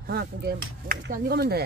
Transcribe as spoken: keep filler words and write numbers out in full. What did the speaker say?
하나, 두 개. 일단 이거면 돼.